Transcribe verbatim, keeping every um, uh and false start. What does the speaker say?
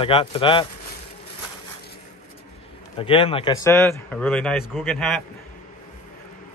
I got to that. Again, like I said, a really nice Googan hat.